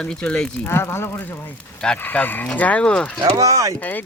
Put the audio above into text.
নিয়ে চলে এসেছি। হ্যাঁ, ভালো করেছো ভাই। টাটকা গুড়। যাই গো। হ্যাঁ ভাই। এই।